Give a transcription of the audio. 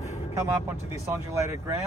Come up onto this undulated ground.